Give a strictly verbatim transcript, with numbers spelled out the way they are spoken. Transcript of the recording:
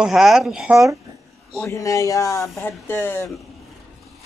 هار الحر. وهنايا بهاد.